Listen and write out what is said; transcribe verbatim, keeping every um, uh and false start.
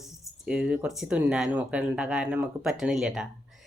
ഇത് കുറച്ച് തുന്നാനും ഒക്കെ ഉണ്ട കാരണം നമുക്ക് പറ്റണില്ല കേട്ടാ.